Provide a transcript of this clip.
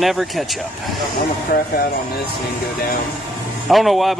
Never catch up. I'm gonna crap out on this and then go down. I don't know why,